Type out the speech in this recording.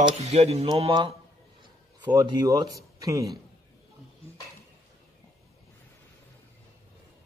To get the normal for the what pin.